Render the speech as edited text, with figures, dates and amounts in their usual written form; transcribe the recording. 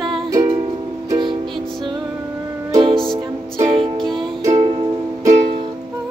It's a risk I'm taking.